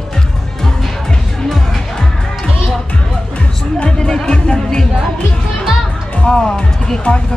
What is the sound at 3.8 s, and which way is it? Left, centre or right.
Music, centre.